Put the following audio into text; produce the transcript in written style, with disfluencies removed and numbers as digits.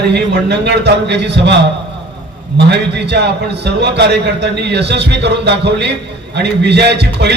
ही मंडणगड तालुक्याची सभा महायुतीच्या आपण सर्व कार्यकर्त्यांनी यशस्वी करून दाखवली आणि विजयाची पहिली.